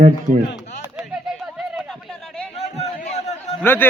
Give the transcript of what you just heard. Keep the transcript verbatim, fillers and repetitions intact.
Vinod.